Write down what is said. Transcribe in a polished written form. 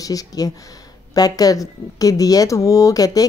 कोशिश की है, पैक करके दिया है, तो वो कहते हैं।